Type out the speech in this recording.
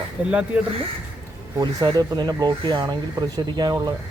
എല്ലാ തിയേറ്ററിലും പോലീസുകാർ ഇപ്പം നിന്നെ ബ്ലോക്ക് ചെയ്യുകയാണെങ്കിൽ പ്രതിഷേധിക്കാനുള്ള.